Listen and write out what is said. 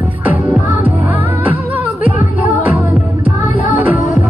I'm gonna be the one.